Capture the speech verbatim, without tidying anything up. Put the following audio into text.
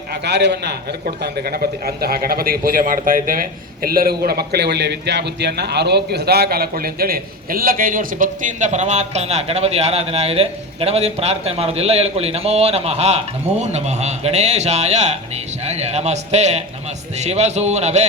ಆ ಕಾರ್ಯವನ್ನ ನಡ್ಕೊಡ್ತಾನಂತೆ ಗಣಪತಿ. ಅಂತಹ ಗಣಪತಿಗೆ ಪೂಜೆ ಮಾಡ್ತಾ ಇದ್ದೇವೆ. ಎಲ್ಲರಿಗೂ ಕೂಡ ಮಕ್ಕಳಿಗೆ ಒಳ್ಳೆಯ ವಿದ್ಯಾಬುದ್ಧಿಯನ್ನ, ಆರೋಗ್ಯ ಸದಾ ಕಾಲ ಕೊಳ್ಳಿ ಅಂತೇಳಿ ಎಲ್ಲ ಕೈ ಜೋಡಿಸಿ ಭಕ್ತಿಯಿಂದ ಪರಮಾತ್ಮನ ಗಣಪತಿ ಆರಾಧನೆ ಆಗಿದೆ. ಗಣಪತಿ ಪ್ರಾರ್ಥನೆ ಮಾಡೋದು ಎಲ್ಲ ಹೇಳ್ಕೊಳ್ಳಿ. ನಮೋ ನಮಃ. ನಮೋ ನಮಃ. ಗಣೇಶಾಯ. ಗಣೇಶಾಯ. ನಮಸ್ತೆ. ನಮಸ್ತೆ. ಶಿವಸೂನವೇ.